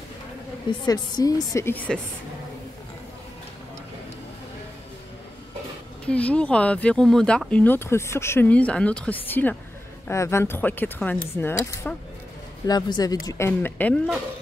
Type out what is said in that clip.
Et celle-ci, c'est XS. Toujours Vero Moda, une autre surchemise, un autre style, 23,99. Là, vous avez du MM.